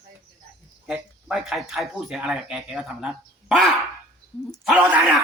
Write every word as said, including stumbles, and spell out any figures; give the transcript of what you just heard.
แกไม่ใครใครพูดเสียงอะไรกับแกแกก็ทำแบบนั้นป้า ฮัลโหลตายนะ